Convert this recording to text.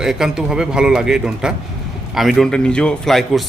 একান্তভাবে ভালো লাগে এই ড্রোনটা। আমি ড্রোনটা নিজেও ফ্লাই করছি।